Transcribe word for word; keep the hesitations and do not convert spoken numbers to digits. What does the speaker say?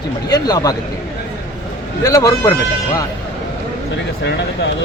ಮಾಡಿ ಏನು ಲಾಭ ಆಗುತ್ತೆ? ಇದೆಲ್ಲ ಹೊರಗೆ ಬರಬೇಕಲ್ವಾ? ಸರ್, ಈಗ ಶರಣಾಗತ.